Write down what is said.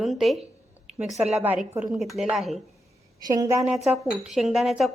ते मिक्सरला बारीक करून घेतलेला आहे. शेंगदाण्याचा कूट.